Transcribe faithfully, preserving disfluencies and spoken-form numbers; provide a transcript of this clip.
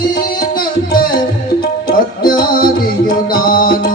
ನೀನಂತೆ ಅಜ್ಞಾನಿಯು ನಾನು.